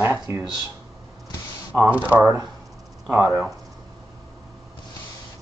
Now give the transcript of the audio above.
Matthews on card auto.